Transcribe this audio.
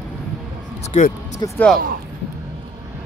It's good. It's good stuff.